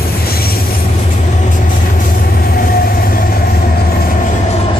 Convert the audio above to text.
(no speech)